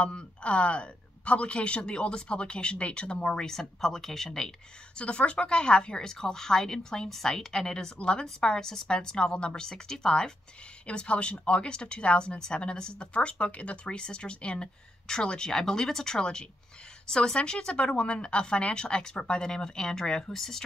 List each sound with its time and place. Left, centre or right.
0.0 s speech: left
3.4 s a woman's voice: centre
4.9 s a woman's voice: left